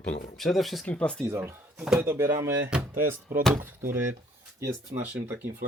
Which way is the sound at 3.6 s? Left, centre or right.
Right.